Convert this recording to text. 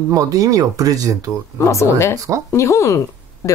まあ、で意味はプレジデントまあそうね。ですか。日本で。